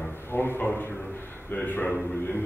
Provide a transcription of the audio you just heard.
Own culture, they travel within.